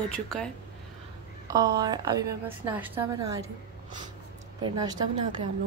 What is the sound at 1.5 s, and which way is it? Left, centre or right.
A woman's voice, centre.